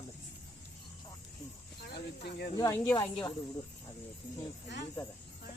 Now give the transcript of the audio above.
இங்கே வா, இங்கே வா, இங்கே வா. விடு விடு, அது இழுக்காத.